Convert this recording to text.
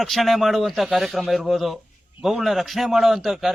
ರಕ್ಷಣೆ ಮಾಡುವಂಥ ಕಾರ್ಯಕ್ರಮ ಇರ್ಬೋದು, ಗೋವುಗಳನ್ನ ರಕ್ಷಣೆ ಮಾಡುವಂಥ.